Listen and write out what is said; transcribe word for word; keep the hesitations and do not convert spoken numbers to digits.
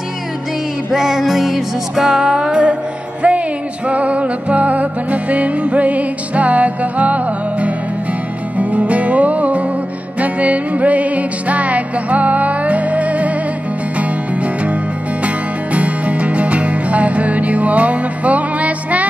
You deep and leaves a scar. Things fall apart, but nothing breaks like a heart. Oh, nothing breaks like a heart. I heard you on the phone last night.